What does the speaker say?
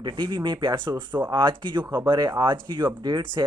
TV में। प्यारे दोस्तों, आज की जो खबर है, आज की जो अपडेट्स है।